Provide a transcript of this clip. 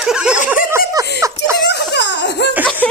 Kinaka.